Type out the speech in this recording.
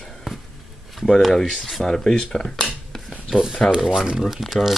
But at least it's not a base pack. So Tyler Wyman rookie card.